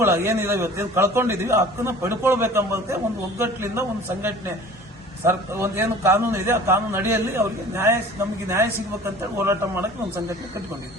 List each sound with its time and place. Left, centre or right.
0.0 s a man's voice: centre